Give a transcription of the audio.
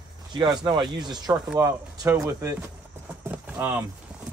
As you guys know, I use this truck a lot, tow with it.